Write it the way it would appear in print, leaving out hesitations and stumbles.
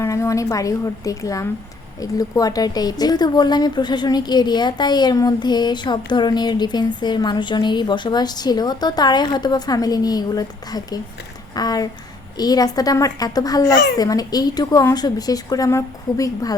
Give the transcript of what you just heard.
আমি অনেক বাড়িঘর দেখলাম, এগুলো কোয়ার্টার টাইপের। যেহেতু বললাম প্রশাসনিক এরিয়া, তাই এর মধ্যে সব ধরনের ডিফেন্সের মানুষজনেরই বসবাস ছিল, তো তারাই হয়তো বা ফ্যামিলি নিয়ে এগুলোতে থাকে। আর এই রাস্তাটা আমার এত ভালো লাগছে, মানে এইটুকু অংশ বিশেষ করে আমার খুবই ভালো।